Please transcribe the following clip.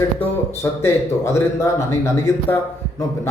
ಸತ್ಯ ಇತ್ತು. ಅದರಿಂದ ನನಗಿಂತ.